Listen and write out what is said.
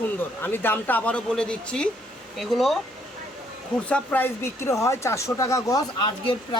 সুন্দর। আমি দামটা আবারও বলে দিচ্ছি, এগুলো খুচরা প্রাইস বিক্রি হয় 400 টাকা গজ, আজকের প্রাইস।